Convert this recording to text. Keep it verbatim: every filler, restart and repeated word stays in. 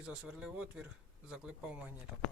Засверлив отвір, заклепав магнітом.